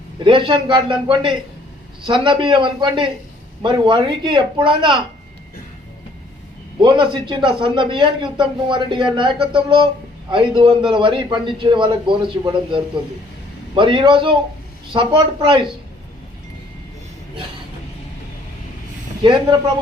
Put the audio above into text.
Ration కార్డులు అనుకోండి, సన్న బియ్యం అనుకోండి, మరి వరికి ఎప్పుడైనా బోనస్ ఇచ్చిండ? సన్న బియ్యానికి ఉత్తమ్ కుమార్ రెడ్డి గారి నాయకత్వంలో 500 వరి పండించే వాళ్ళకి బోనస్ ఇవ్వడం జరుగుతుంది. మరి ఈరోజు సపోర్ట్ ప్రైస్ కేంద్ర ప్రభుత్వం.